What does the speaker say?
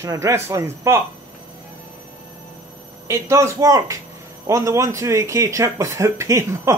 Address lines, but it does work on the 128K chip without being